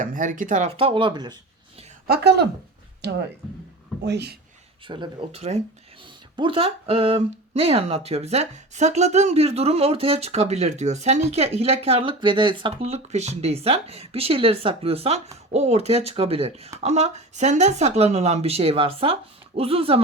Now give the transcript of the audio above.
Her iki tarafta olabilir. Bakalım. Ay, oy, şöyle bir oturayım. Burada ne anlatıyor bize? Sakladığın bir durum ortaya çıkabilir diyor. Sen hilekarlık ve de saklılık peşindeysen, bir şeyleri saklıyorsan o ortaya çıkabilir. Ama senden saklanılan bir şey varsa uzun zaman.